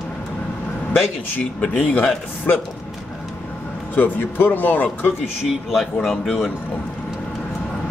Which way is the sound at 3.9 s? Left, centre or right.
Left.